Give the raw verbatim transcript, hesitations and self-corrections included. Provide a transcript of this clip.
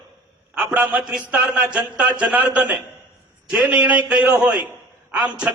આપણા મત વિસ્તારના જનતા જનાર્દને જે નિર્ણય કર્યો હોય, આમ.